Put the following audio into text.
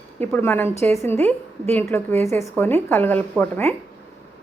ఇప్పుడు మనం చేసింది దీంట్లోకి వేసేసుకొని కలగలుపుకోవటమే.